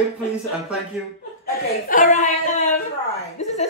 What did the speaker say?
Please and thank you. Okay. All right. Try. This is a